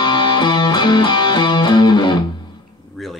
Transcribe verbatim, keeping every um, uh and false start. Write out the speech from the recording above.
Really.